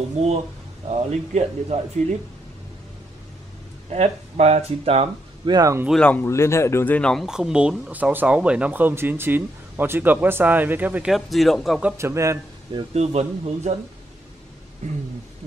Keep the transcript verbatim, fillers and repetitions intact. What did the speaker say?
Mua uh, linh kiện điện thoại Philips S ba chín tám, quý hàng vui lòng liên hệ đường dây nóng không bốn sáu sáu bảy năm không chín chín hoặc truy cập website w w w di động cao cấp chấm vn để được tư vấn hướng dẫn.